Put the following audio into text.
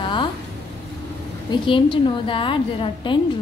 We came to know that there are 10